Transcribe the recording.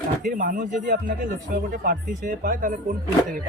কাঁথির মানুষ যদি আপনাকে লোকসভা ভোটে প্রার্থী হিসেবে পায়, তাহলে কোন ফুল থেকে?